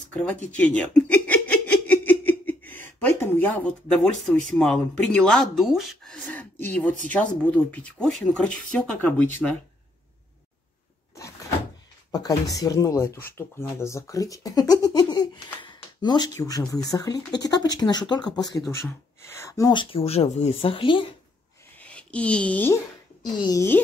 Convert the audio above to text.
С кровотечением. Поэтому я вот довольствуюсь малым. Приняла душ и вот сейчас буду пить кофе. Ну, короче, все как обычно. Так, пока не свернула эту штуку, надо закрыть. Ножки уже высохли. Эти тапочки ношу только после душа. Ножки уже высохли. И.